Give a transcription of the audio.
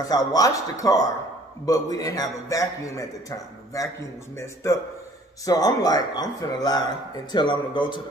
So I washed the car, but we didn't have a vacuum at the time. The vacuum was messed up. So I'm like, I'm finna lie and tell them to go to the